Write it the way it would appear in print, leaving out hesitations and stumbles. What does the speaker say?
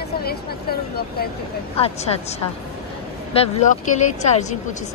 ऐसा वेस्ट मत करो व्लॉग करते करते। अच्छा, मैं व्लॉग के लिए चार्जिंग पूछी।